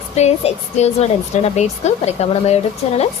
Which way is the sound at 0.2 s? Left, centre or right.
Left.